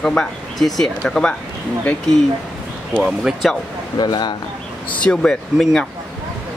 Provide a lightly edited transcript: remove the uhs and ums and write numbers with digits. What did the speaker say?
Các bạn chia sẻ cho các bạn cái kỳ của một cái chậu gọi là siêu bệt Minh Ngọc.